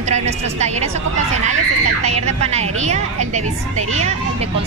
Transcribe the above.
Dentro de nuestros talleres ocupacionales está el taller de panadería, el de bisutería, el de